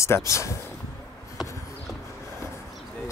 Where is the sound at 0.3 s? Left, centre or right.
Left.